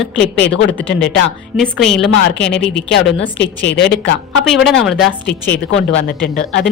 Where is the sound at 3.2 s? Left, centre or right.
Left.